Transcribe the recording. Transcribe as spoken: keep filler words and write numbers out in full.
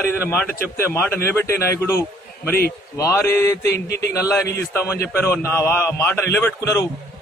ఏదైనా మాట చెప్తే మాట నిలబెట్టే నాయకుడు. మరి వారు ఏదైతే ఇంటింటికి నల్లా నీళ్ళు ఇస్తామని చెప్పారో నా మాట నిలబెట్టుకున్నారు.